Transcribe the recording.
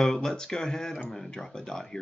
So let's go ahead. I'm going to drop a dot here.